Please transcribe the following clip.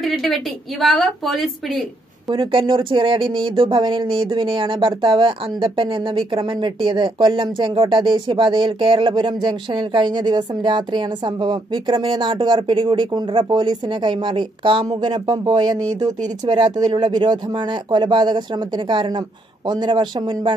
വെട്ടി യുവാവ് പോലീസ് പിടിയിൽ. പുനുക്കന്നൂർ ചിറയടി നീതു ഭവനിൽ നീതുവിനെയാണ് ഭർത്താവ് അന്തപ്പൻ എന്ന വിക്രമൻ വെട്ടിയത്. കൊല്ലം ചെങ്കോട്ട ദേശീയപാതയിൽ കേരളപുരം ജംഗ്ഷനിൽ കഴിഞ്ഞ ദിവസം രാത്രിയാണ് സംഭവം. വിക്രമിനെ നാട്ടുകാർ പിടികൂടി കുണ്ടറ പോലീസിന് കൈമാറി. കാമുകനൊപ്പം പോയ നീതു തിരിച്ചു വരാത്തതിലുള്ള വിരോധമാണ് കൊലപാതക ശ്രമത്തിന് കാരണം. 1.5 വർഷം മുൻപാണ്.